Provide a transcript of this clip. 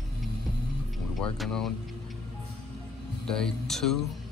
We're working on day 2.